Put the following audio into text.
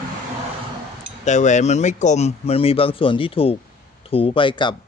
แต่แหวนมันไม่กลม มันมีบางส่วนที่ถูกถูไปกับ